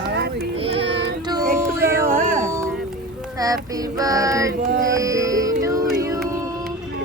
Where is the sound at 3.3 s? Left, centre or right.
Centre.